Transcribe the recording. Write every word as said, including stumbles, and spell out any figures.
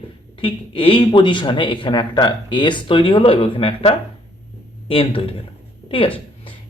ঠিক এই পজিশনে এখানে একটা এস তৈরি হলো এবং এখানে একটা এন তৈরি হলো, ঠিক আছে?